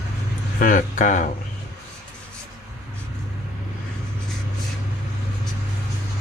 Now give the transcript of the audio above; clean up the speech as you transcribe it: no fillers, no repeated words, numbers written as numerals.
59